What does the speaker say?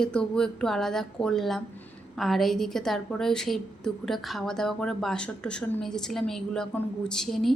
তবু একটু আলাদা করলাম। আর এইদিকে তারপরে সেই দুপুরে খাওয়া দাওয়া করে বাসন টাসন মেজেছিলাম, এইগুলো এখন গুছিয়ে নিই।